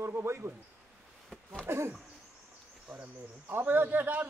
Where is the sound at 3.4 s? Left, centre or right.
Right.